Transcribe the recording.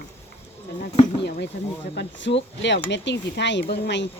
สำหรับคลิปนี้เอาไว้ส่ำนี้ซะก่อนสุกแล้วแม่ติ้งสิถ่ายให้เบิ่งใหม่